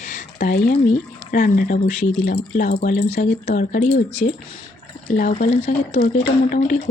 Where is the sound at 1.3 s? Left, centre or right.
Left.